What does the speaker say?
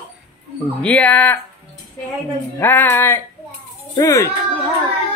Gia. Hi. Uy.